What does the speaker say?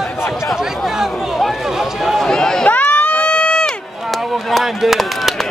Vai! Bravo, grande!